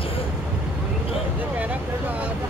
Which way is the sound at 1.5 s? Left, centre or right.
Right.